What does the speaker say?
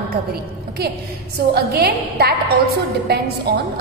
Uncovery. Okay, so again that also depends on